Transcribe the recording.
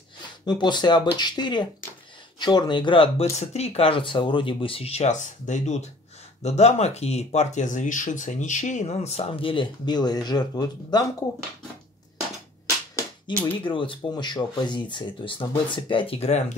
Ну и после АБ4 черные играют bc3. Кажется, вроде бы сейчас дойдут до дамок и партия завершится ничьей, но на самом деле белые жертвуют дамку и выигрывают с помощью оппозиции. То есть на bc5 играем.